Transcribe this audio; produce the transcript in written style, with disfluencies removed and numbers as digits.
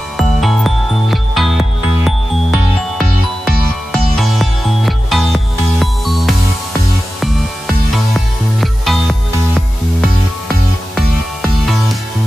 (no speech)